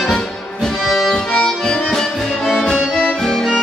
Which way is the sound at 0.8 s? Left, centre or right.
Centre.